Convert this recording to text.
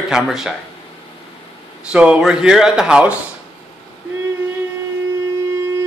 Camera shy. So we're here at the house.